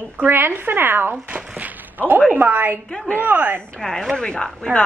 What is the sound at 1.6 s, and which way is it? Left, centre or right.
A woman's voice, right.